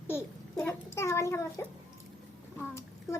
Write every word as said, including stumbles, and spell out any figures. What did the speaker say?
কি টেঙা পানী খাব পাৰছো। অঁ। মই।